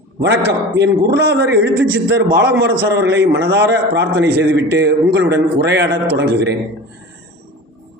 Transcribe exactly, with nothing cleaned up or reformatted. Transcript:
வணக்கம். என் குருநாதர் எழுத்துச் சித்தர் பாலகுமாரன் சார் அவர்களை மனதார பிரார்த்தனை செய்துவிட்டு உங்களுடன் உரையாடத் தொடங்குகிறேன்.